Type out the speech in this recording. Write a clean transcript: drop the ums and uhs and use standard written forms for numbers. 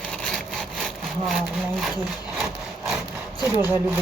Гарненький. Сережа любить.